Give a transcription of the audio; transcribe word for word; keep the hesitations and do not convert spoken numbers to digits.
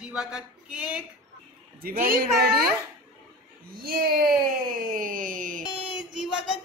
जीवा का cake. Jiva, you ready? ये जीवा का।